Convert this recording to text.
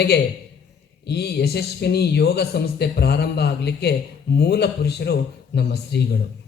ಹಾಗೆ ಈ ಯಶಸ್ವಿನಿ ಯೋಗ ಸಂಸ್ಥೆ ಪ್ರಾರಂಭ ಆಗಲಿಕ್ಕೆ ಮೂಲ ಪುರುಷರು ನಮ್ಮ ಶ್ರೀಗಳು.